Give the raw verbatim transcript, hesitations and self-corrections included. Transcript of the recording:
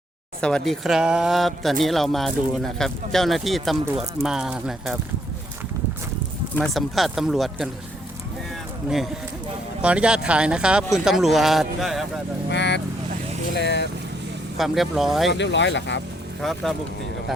สวัสดีครับ ตอนนี้เรามาดูนะครับ เจ้าหน้าที่ตำรวจมานะครับ มาสัมภาษณ์ตำรวจกัน นี่ ขออนุญาตถ่ายนะครับ คุณตำรวจ ได้ครับได้ได้ มาดูแล ความเรียบร้อย ความเรียบร้อยเหรอครับ ครับตามปกติครับ